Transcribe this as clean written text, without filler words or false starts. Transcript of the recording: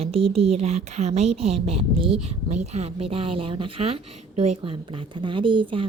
ดีๆ ราคาไม่แพงแบบนี้ไม่ทานไม่ได้แล้วนะคะ ด้วยความปรารถนาดีจาก